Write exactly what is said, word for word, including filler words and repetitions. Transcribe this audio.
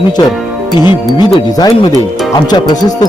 Furniture, तीही विविध design मध्ये. आमच्या प्रशस्त.